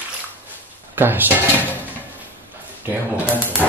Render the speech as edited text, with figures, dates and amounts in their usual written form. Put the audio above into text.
盖上，点火开始。